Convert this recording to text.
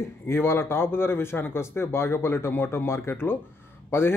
ఇవాళ టాప్ ధర విషయానికి వస్తే బాగేపల్లి టమోటా మార్కెట్లో 15.